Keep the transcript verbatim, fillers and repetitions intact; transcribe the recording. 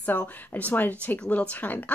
So I just wanted to take a little time